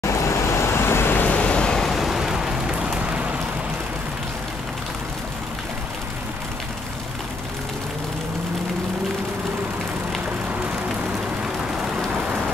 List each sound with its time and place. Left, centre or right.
0.0 s vehicle: left
1.2 s vehicle: left
1.8 s vehicle: centre; by 3.3 s right
11.4 s vehicle: centre